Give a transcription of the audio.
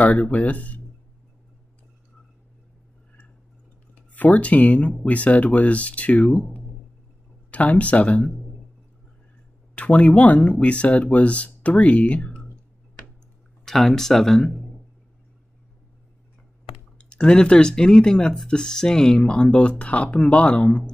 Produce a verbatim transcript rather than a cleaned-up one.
Started with. fourteen, we said, was two times seven. twenty-one, we said, was three times seven. And then if there's anything that's the same on both top and bottom,